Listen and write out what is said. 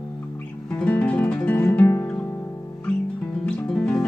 (no speech)